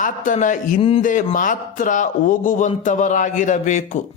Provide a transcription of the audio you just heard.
ಆತನ ಹಿಂದೆ ಮಾತ್ರ ಹೋಗುವಂತವರಾಗಿರಬೇಕು.